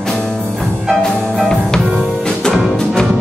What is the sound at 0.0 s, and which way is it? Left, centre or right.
Music, centre.